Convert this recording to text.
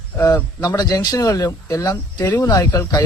നമ്മുടെ ജംഗ്ഷനുകളിലും എല്ലാം തെരുവ് നായ്ക്കൾ.